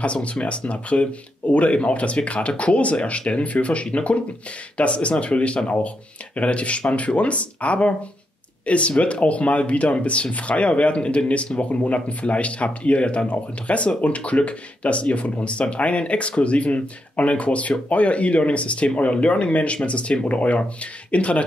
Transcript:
Zum 1. April oder eben auch, dass wir gerade Kurse erstellen für verschiedene Kunden. Das ist natürlich dann auch relativ spannend für uns, aber es wird auch mal wieder ein bisschen freier werden in den nächsten Wochen, Monaten. Vielleicht habt ihr ja dann auch Interesse und Glück, dass ihr von uns dann einen exklusiven Online-Kurs für euer E-Learning-System, euer Learning-Management-System oder euer Intranet